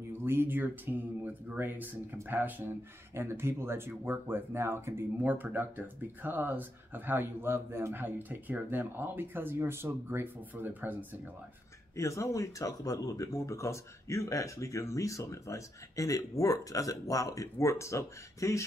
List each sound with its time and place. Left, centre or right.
0.2 s speech: right
12.0 s speech: left